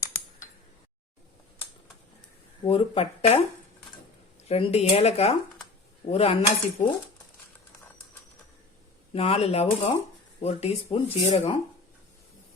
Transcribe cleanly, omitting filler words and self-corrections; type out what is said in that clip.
ஒரு பட்டை, 2 ஏலக்காய், ஒரு அன்னாசி பூ, 4 லவங்கம், 1 டீஸ்பூன் ஜீரகம்.